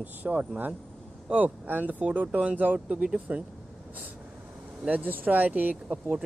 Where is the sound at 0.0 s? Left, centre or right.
Right.